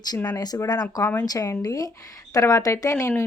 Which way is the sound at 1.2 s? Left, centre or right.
Left.